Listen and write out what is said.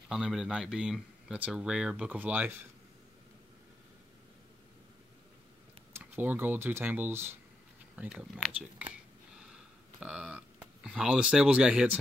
Unlimited Night Beam. That's a rare Book of Life. 4 gold, 2 tables. Rank up magic. All the stables got hits.